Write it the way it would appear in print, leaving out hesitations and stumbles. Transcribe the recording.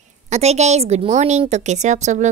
तो guys good morning. तो कैसे हो आप सब लोग?